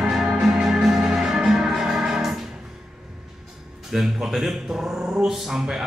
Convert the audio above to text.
Dan chordnya dia terus sampai.